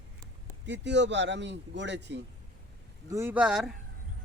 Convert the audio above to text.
তৃতীয়বার আমি গড়েছি, দুইবার।